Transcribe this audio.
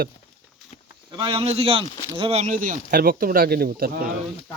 ভাই আপনি দিগান, ভাই আপনি দিগান। আর বক্তব্যটা আগে নিব, তারপর।